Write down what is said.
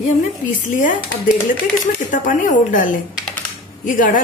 ये हमने पीस लिया है। अब देख लेते हैं कि इसमें कितना पानी और डालें। ये गाढ़ा।